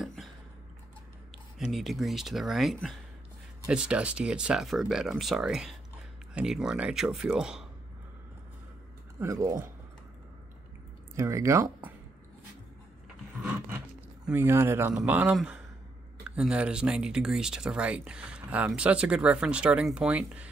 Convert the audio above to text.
90 degrees to the right. It's dusty, it sat for a bit, I'm sorry. I need more Nitrofuel. I will. There we go. We got it on the bottom, and that is 90 degrees to the right. So that's a good reference starting point.